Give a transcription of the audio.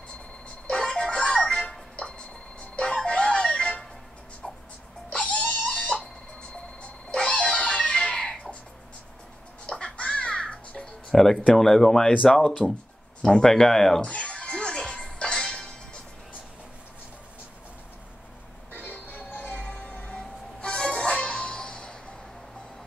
Ela que tem um level mais alto. Vamos pegar ela.